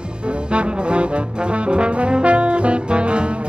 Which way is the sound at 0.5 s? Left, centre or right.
Right.